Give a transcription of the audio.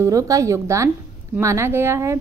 का योगदान माना गया है।